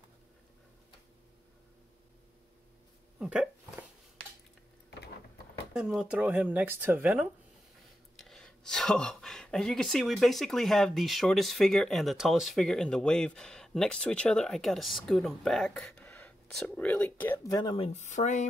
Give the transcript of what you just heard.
Okay. And we'll throw him next to Venom. So, as you can see, we basically have the shortest figure and the tallest figure in the wave next to each other. I got to scoot them back to really get Venom in frame.